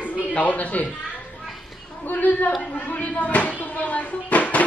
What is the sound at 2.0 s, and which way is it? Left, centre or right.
Speech, left.